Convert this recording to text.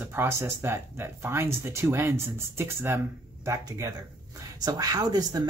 A process that finds the two ends and sticks them back together. So how does the